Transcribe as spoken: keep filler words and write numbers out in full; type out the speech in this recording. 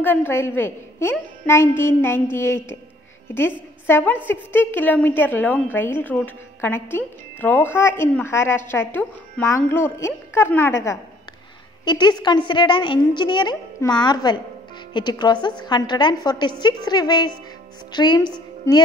Konkan Railway in nineteen ninety-eight. It is seven hundred sixty kilometer long rail route connecting Roha in Maharashtra to Mangalore in Karnataka. It is considered an engineering marvel. It crosses one hundred forty-six rivers, streams, near.